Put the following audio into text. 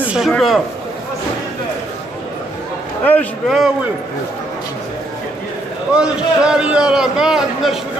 الجبهة اجبهاوي والبشارية راه ما عندناش.